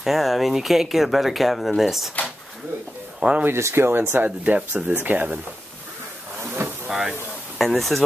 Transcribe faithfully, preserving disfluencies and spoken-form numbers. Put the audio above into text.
Yeah, I mean, you can't get a better cabin than this. Why don't we just go inside the depths of this cabin? Hi. And this is what.